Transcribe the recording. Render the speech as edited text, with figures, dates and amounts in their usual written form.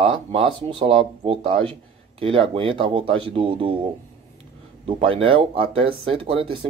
Máximo solar voltagem, que ele aguenta a voltagem do painel até 145